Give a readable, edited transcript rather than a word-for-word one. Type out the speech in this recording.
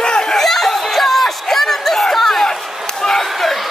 Yes, Josh! Get him this time!